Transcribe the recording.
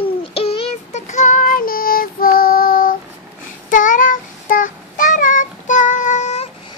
Is the carnival. Da da da da da da.